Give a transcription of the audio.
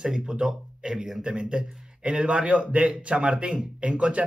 Se disputó, evidentemente, en el barrio de Chamartín, en Cocha.